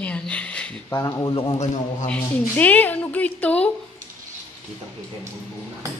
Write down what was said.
Ayan. Parang ulo kong kinukuha mo. Hindi, ano ga ito? Kitang-kita yung bulbul na.